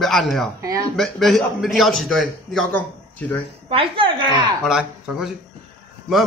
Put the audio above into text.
欲按了，系啊。欲，你共我饲对，你共我讲饲对。白色的。好来，转过去。无。